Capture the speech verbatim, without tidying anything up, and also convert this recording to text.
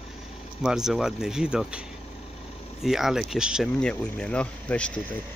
Bardzo ładny widok. I Alek jeszcze mnie ujmie. No, weź tutaj.